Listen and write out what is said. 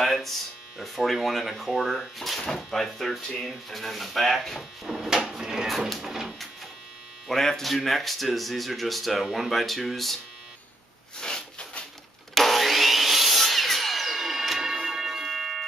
Sides, they're 41 1/4 by 13, and then the back. And what I have to do next is, these are just 1x2s.